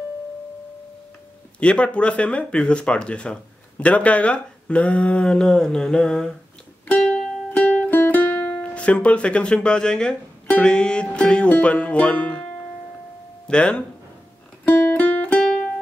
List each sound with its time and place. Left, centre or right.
1.6 s speech: centre
7.0 s music: centre
7.5 s music: left
10.6 s speech: centre
13.5 s speech: centre
14.6 s music: left